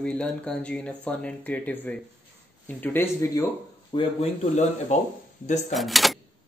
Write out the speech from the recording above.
We learn kanji in a fun and creative way. In today's video, we are going to learn about this kanji.